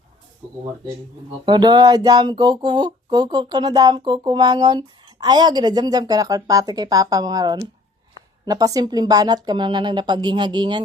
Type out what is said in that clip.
Coco Martin. Odo, jam kuko, kuko kuno dam, kuko mangon. Ayaw gid jam jam ka na pati kay papa mo ngaron. Napasimpleng banat ka man nga nang napaginghagingan.